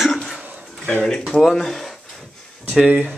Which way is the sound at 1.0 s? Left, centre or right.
Centre.